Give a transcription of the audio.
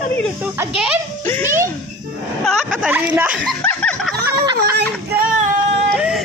Kanino to? Again? Me? Ah, Catalina. Oh my God!